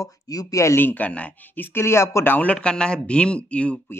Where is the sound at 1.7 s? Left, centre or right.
Left; by 3.8 s centre.